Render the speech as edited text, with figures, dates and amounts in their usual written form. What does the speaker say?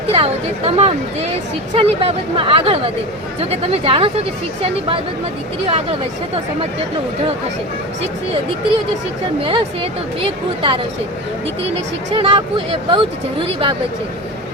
દીકરાઓ જે તમામ જે શિક્ષણની બાબતમાં આગળ વધે. જો કે તમે જાણો છો કે શિક્ષણની બાબતમાં દીકરીઓ આગળ વધશે તો સમાજ કેટલો ઉજળો થશે. દીકરીઓ જો શિક્ષણ મેળવશે તો બે કુળ તારવશે. દીકરીને શિક્ષણ આપવું એ બહુ જ જરૂરી બાબત છે.